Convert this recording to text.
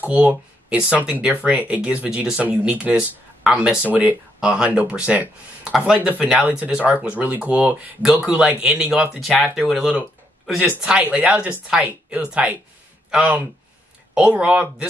Cool. It's something different. It gives Vegeta some uniqueness. I'm messing with it 100%. I feel like the finale to this arc was really cool. Goku like ending off the chapter with a little, it was just tight. Like that was just tight. It was tight. Overall, this